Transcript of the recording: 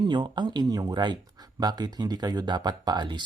Ninyo ang inyong right. Bakit hindi kayo dapat paalis?